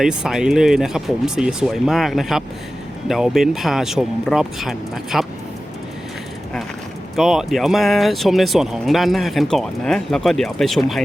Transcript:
สๆเลยนะครับผมสีสวยมากนะครับ เดี๋ยวเบนซ์พาชมรอบคันนะครับ ก็เดี๋ยวมาชมในส่วนของด้านหน้ากันก่อนนะ แล้วก็เดี๋ยวไปชมภาย